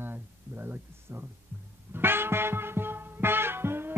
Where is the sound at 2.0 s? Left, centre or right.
Right.